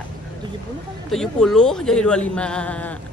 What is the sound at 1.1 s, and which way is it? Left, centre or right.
A woman's voice, centre.